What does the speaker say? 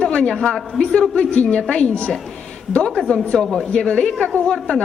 Виготовлення гат, бісероплетіння та інше. Доказом цього є велика когорта.